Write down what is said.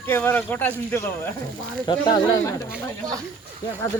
কে বড় গোটা শুনতে পাবো। ছোট্টা।